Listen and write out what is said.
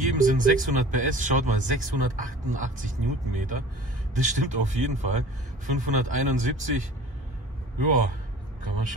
Sind 600 PS, schaut mal, 688 Newtonmeter. Das stimmt auf jeden Fall. 571, ja, kann man schon.